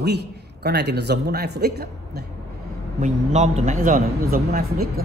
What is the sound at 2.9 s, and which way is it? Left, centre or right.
A man's voice, right.